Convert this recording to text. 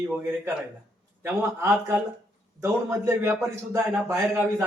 वगैरे करायला. त्यामुळे आजकाल दौंडमधले व्यापारी सुद्धा आहे ना बाहेरगावी.